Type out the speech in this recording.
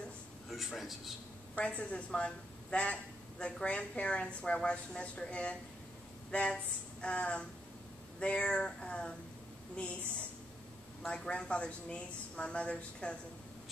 Who's Francis? Francis is the grandparents where I watched Mr. Ed. That's their niece, my grandfather's niece, my mother's cousin.